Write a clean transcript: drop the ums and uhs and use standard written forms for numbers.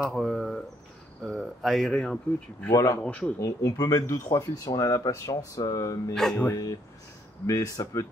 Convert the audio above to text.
Aérer un peu, tu fais pas grand-chose. On peut mettre 2-3 fils si on a la patience, mais ça peut être.